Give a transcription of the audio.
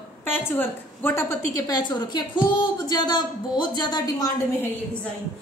Patch work, गोटा पत्ती के पैच हो रखे हैं, खूब ज्यादा, बहुत ज्यादा डिमांड में है ये डिजाइन।